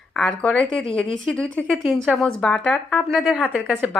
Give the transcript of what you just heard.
আর কড়াইতে দিয়ে দিয়েছি 2 থেকে 3 চামচ বাটার। আপনাদের হাতের কাছে।